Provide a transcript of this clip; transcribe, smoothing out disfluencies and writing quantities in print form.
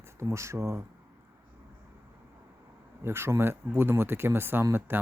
Тому що якщо ми будемо такими самими темпами,